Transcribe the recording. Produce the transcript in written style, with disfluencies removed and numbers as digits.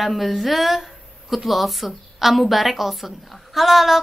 Ramızı kutlu olsun. Mübarek olsun. Halo, halo.